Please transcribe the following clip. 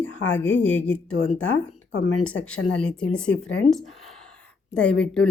ಹಾಗೆ ಹೇಗಿತ್ತು ಅಂತ ಕಮೆಂಟ್ ಸೆಕ್ಷನಲ್ಲಿ ತಿಳಿಸಿ ಫ್ರೆಂಡ್ಸ್. ದಯವಿಟ್ಟು.